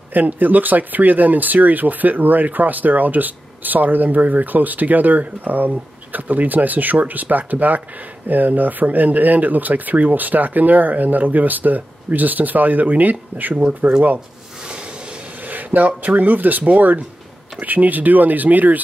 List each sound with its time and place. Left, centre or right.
0.1 s speech: right
15.4 s speech: right